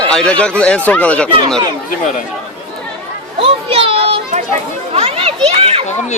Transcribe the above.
Ayıracaktın, en son kalacaktı bunlar. Bizim öğrenci. Of ya. Anne diğer. Takım.